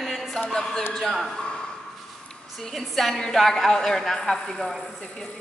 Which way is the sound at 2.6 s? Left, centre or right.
Centre.